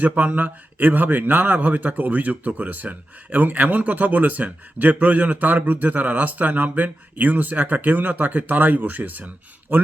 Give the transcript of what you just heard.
পান না। এভাবে নানাভাবে তাকে অভিযুক্ত করেছেন এবং এমন কথা বলেছেন যে প্রয়োজনে তার বিরুদ্ধে তারা রাস্তায় নামবেন। ইউনূস একা কেউ না, তাকে তারাই বসিয়েছেন।